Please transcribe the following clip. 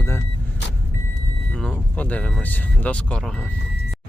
Буде. Ну, подивимось. До скорого.